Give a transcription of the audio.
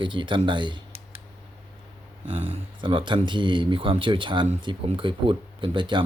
จิท่านใด สำหรับท่านที่มีความเชี่ยวชาญที่ผมเคยพูดเป็นประจำ